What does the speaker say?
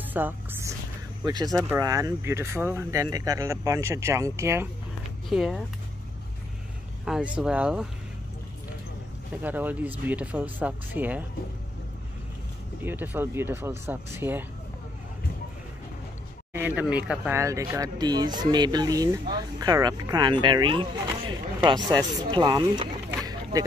Socks, which is a brand, beautiful. And then they got a bunch of junk here as well. They got all these beautiful socks here. Beautiful, beautiful socks here. In the makeup aisle, they got these Maybelline Corrupt Cranberry Processed Plum. They